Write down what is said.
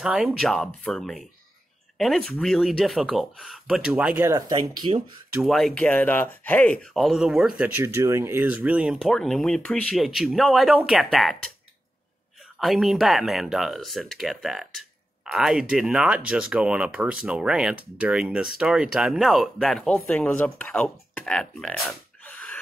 Time job for me. And it's really difficult. But do I get a thank you? Do I get a, hey, all of the work that you're doing is really important and we appreciate you? No, I don't get that. I mean, Batman doesn't get that. I did not just go on a personal rant during this story time. No, that whole thing was about Batman.